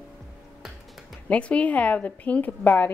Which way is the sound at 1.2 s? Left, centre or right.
Centre.